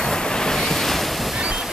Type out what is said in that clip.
(no speech)